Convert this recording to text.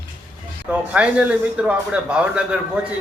તો ફાઇનલી મિત્રો, આપણે ભાવનગર પહોંચી.